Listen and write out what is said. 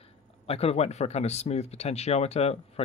I could have went for a kind of smooth potentiometer, for